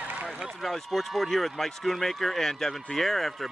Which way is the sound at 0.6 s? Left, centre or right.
Centre.